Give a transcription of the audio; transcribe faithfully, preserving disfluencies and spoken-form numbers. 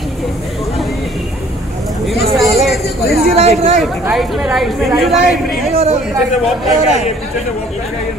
Right right right में right में right right नहीं हो रहा। पीछे से वॉक करके आइए, पीछे से वॉक करके आइए।